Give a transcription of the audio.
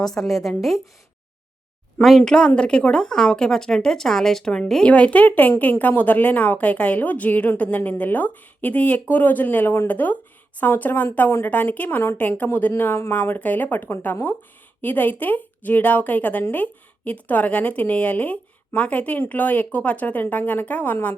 అవసరం లేదండి. మా ఇంట్లో అందరికీ కూడా ఆవకాయ పచ్చడి అంటే చాలా ఇష్టం అండి. ఇవైతే టెంక ఇంకా ముదరలేని ఆవకాయ కాయలు, జీడి ఉంటుందండి ఇందులో. ఇది ఎక్కువ రోజులు నిలవ ఉండదు. సంవత్సరం అంతా ఉండటానికి మనం టెంక ముదిరిన మామిడికాయలే పట్టుకుంటాము. ఇదైతే జీడావకాయ కదండి, ఇది త్వరగానే తినేయాలి. మాకైతే ఇంట్లో ఎక్కువ పచ్చడి తింటాం కనుక 1 మంత్.